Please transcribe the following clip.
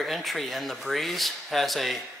Entry in the Breeze has a